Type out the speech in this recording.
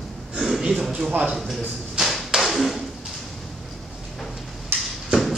你怎么去化简这个式子？